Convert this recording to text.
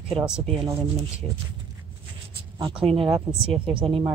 Could also be an aluminum tube. I'll clean it up and see if there's any marks.